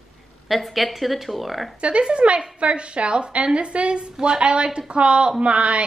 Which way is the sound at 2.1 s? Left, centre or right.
Right.